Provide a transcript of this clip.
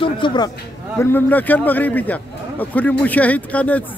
الكبرى بالمملكة المغربية. كل مشاهد قناة.